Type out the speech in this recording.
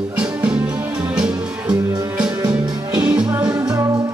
Even though.